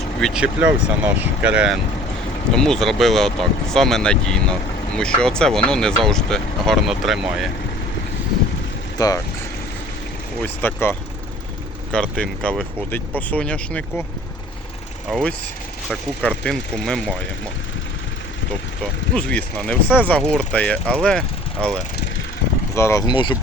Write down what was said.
Відчіплявся наш КРН, тому зробили отак, саме надійно, тому що оце воно не завжди гарно тримає. Так, ось така картинка виходить по соняшнику. А ось таку картинку ми маємо. Тобто, ну, звісно, не все загортає, але зараз можу.